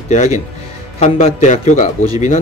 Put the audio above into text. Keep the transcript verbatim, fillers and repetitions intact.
대학인 한밭대학교가 모집인원